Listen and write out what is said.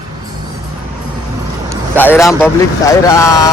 Sairam public, Sairam.